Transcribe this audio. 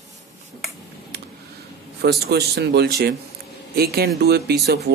First question বলছে, A can do a piece of